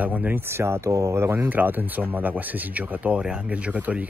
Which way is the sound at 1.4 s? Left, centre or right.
Right.